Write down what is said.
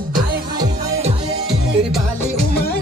तेरी बाली उमर।